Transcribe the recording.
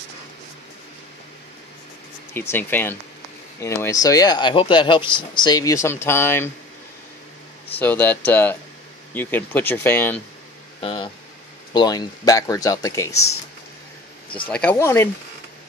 Heatsink fan. Anyway, so yeah, I hope that helps save you some time so that you can put your fan blowing backwards out the case. Just like I wanted.